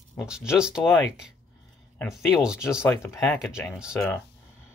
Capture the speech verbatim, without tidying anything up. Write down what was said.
Looks just like and feels just like the packaging, so.